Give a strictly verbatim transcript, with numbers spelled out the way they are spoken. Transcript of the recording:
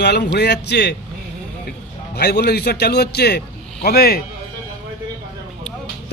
আলম ঘুরে যাচ্ছে। ভাই বললো রিসর্ট চালু হচ্ছে কবে?